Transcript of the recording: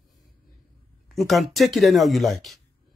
You can take it anyhow you like.